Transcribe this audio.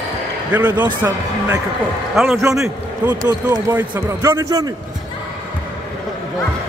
Bilo je dosta nekako. Alo, Johnny, tu, obojica, bravo. Johnny, Johnny!